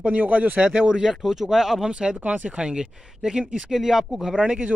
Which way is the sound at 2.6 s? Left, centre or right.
Centre.